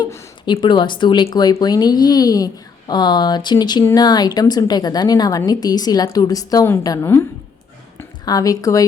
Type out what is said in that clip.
ఇప్పుడు వస్తువులు ఎక్కువైపోయినాయి. చిన్న చిన్న ఐటమ్స్ ఉంటాయి కదా, నేను అవన్నీ తీసి ఇలా తుడుస్తూ ఉంటాను. అవి ఎక్కువ.